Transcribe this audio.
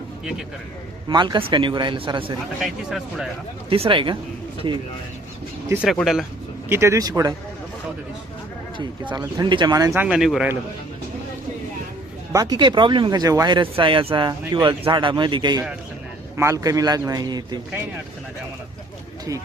1 acre आहे. माल कस का निघू राहिला सरासरी? आता काही तिसराच पुढा आहे हा. तिसरा आहे का? ठीक. तिसऱ्या कुड्याला किती दिवशी कुडा आहे? 14 दिवशी. ठीक आहे, चालेल. थंडीच्या मानाने चांगला निघू राहिलं. बाकी काही प्रॉब्लेम का व्हायरसचा याचा किंवा झाडामध्ये काही? काय अडचण नाही. माल कमी लागणं हे ते? काही नाही अडचण आली आम्हाला. ठीक.